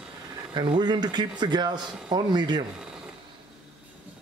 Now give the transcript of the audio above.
And we're going to keep the gas on medium.